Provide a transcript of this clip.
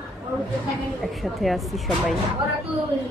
একসাথে আছি সবাই।